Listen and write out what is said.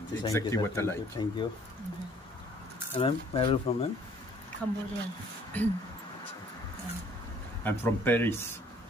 Exactly what I like. Thank you. And ma'am, where are you from, ma'am? Cambodian. I'm from Paris.